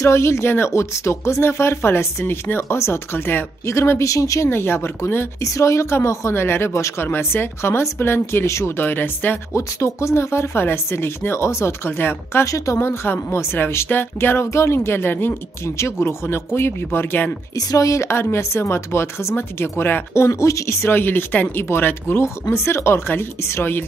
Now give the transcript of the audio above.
Isroil yana 39 nafar falastinlikni ozod qildi. 25 noyabr kuni Isroil qamoqxonalari boshqarmasi Hamas bilan kelishuv doirasida 39 nafar falastinlikni ozod qildi. Qarshi tomon ham mos ravishda garovga olinganlarning ikkinchi guruhini qo'yib yuborgan. Isroil armiyasi matbuot xizmatiga ko'ra, 13 isroillikdan iborat guruh Misr orqali Isroil.